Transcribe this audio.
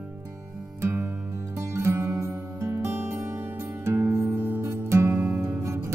(no speech)